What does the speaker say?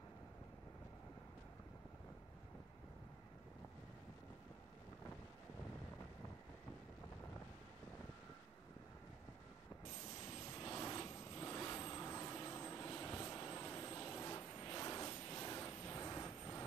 (no speech)